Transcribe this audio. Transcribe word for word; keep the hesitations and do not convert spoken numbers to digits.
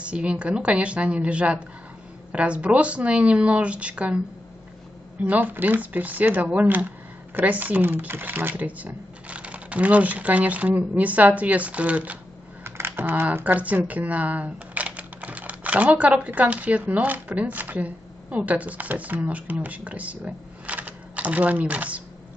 Красивенькая. Ну, конечно, они лежат разбросанные немножечко, но, в принципе, все довольно красивенькие, посмотрите. Немножечко, конечно, не соответствуют а, картинке на самой коробке конфет, но, в принципе, ну, вот это, кстати, немножко не очень красивая, обломилась.